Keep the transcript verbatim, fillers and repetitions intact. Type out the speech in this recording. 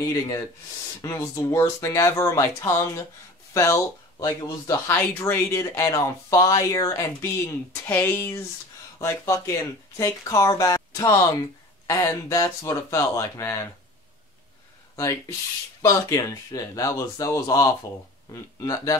Eating it, and it was the worst thing ever. My tongue felt like it was dehydrated and on fire and being tased. Like fucking take a car back tongue, and that's what it felt like, man. Like, sh- fucking shit. That was, that was awful. Not,